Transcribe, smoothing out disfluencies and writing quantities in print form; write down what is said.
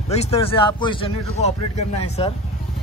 तो इस तरह से आपको इस जनरेटर को ऑपरेट करना है सर।